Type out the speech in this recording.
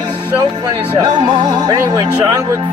So funny as hell. But anyway, John Wick.